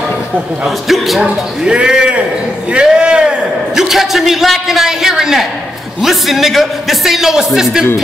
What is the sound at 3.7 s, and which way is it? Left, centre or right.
A man's voice, centre.